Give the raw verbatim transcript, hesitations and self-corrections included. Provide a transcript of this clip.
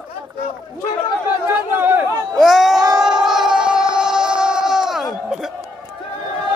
Oh!